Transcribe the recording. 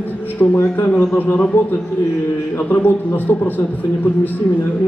Что моя камера должна работать и отработать на 100% и не подвести меня.